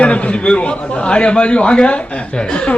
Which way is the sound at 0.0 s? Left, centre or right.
Left.